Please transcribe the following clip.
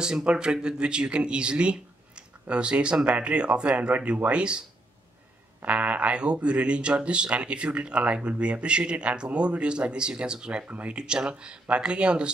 Simple trick with which you can easily save some battery of your Android device. I hope you really enjoyed this, and if you did, a like will be appreciated. And for more videos like this, you can subscribe to my YouTube channel by clicking on the